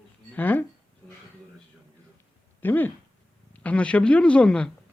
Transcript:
He? Değil mi? Anlaşabiliyorsunuz onunla.